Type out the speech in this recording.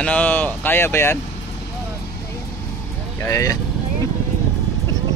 Ano, kaya ba yan? Kaya yan.